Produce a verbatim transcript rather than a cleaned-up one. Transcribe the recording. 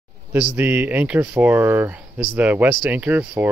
This is the anchor for, this is the west anchor for